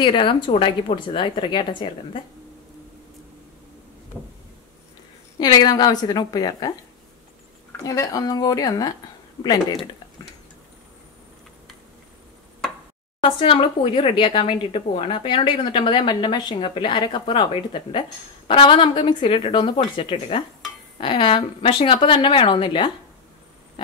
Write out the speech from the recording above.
ജീരകം ചൂടാക്കി പൊടിച്ചതാണ് ഇത്രയ്ക്കായിട്ടാണ് ചേർക്കുന്നത്. ഇതിലേക്ക് നമുക്ക് ആവശ്യത്തിന് ഉപ്പ് ചേർക്കാം. ഇത് ഒന്നും കൂടി ഒന്ന് ബ്ലെൻഡ് ചെയ്തെടുക്കാം. ഫസ്റ്റ് നമ്മൾ പൂരി റെഡിയാക്കാൻ വേണ്ടിയിട്ട് പോവാണ്. അപ്പോൾ ഞാനിവിടെ 250 ml machine കപ്പിൽ അര കപ്പ് റവ എടുത്തിട്ടുണ്ട്. അപ്പോൾ റവ നമുക്ക് മിക്സിയിലിട്ടിട്ട് ഒന്ന് പൊടിച്ചിട്ടെടുക്കാം. മെഷീൻ കപ്പ് തന്നെ വേണമെന്നില്ല.